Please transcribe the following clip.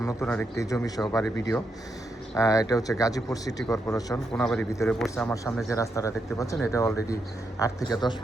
নতুন আরেকটি জমি সহ বাড়ি ভিডিও। এটা হচ্ছে গাজীপুর সিটি কর্পোরেশন, কোনাবাড়ির ভিতরে পড়ছে। আমার সামনে যে রাস্তাটা দেখতে পাচ্ছেন এটা অলরেডি 8 থেকে 10।